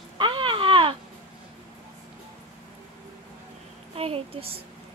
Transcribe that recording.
Ah! I hate this.